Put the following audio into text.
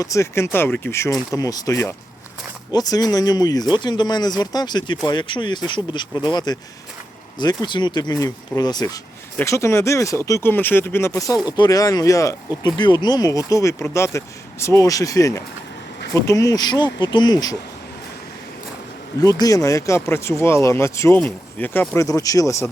Цих кентавриків, що вон там стоять. Оце він на ньому їздить. От він до мене звертався, типу, а якщо що будеш продавати, за яку ціну ти мені продасиш? Якщо ти мене дивишся, той комент, що я тобі написав, ото реально я от тобі одному готовий продати свого шефеня. Потому що людина, яка працювала на цьому, яка придрочилася.